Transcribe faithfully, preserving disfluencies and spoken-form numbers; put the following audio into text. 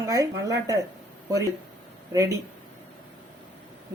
மல்லாட்டை பொரியல் ரெடி.